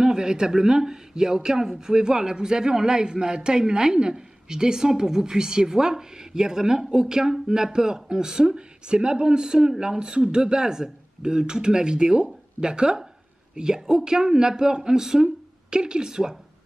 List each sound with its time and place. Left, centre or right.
0.0 s speech: right
8.5 s speech: right
13.7 s speech: centre
15.7 s speech: right